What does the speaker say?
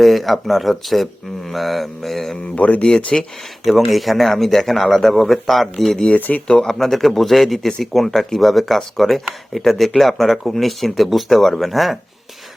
আপনার হচ্ছে ভরে দিয়েছি এবং এখানে আমি দেখেন আলাদাভাবে তার দিয়ে দিয়েছি। তো আপনাদেরকে বুঝিয়ে দিতেছি কোনটা কিভাবে কাজ করে, এটা দেখলে আপনারা খুব নিশ্চিন্তে বুঝতে পারবেন। হ্যাঁ।